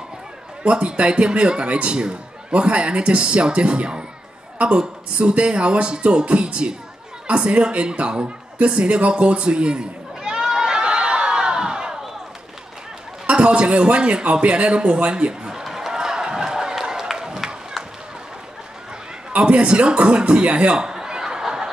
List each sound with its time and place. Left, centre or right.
0.7 s speech: right
7.2 s a sound: right
13.3 s speech: right
15.6 s run: centre
19.3 s a man's voice: right; by 21.6 s centre